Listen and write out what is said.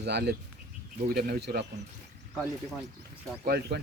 आलेत, बघू, त्यांना विचारू आपण. Quality quality.